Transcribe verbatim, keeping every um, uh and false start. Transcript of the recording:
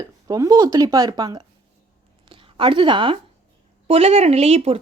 ரொம்ப ஒத்துழைப்பாக இருப்பாங்க. அடுத்ததான் பொருளாதார நிலையை பொறுத்து.